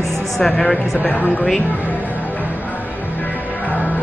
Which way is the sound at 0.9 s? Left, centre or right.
Left.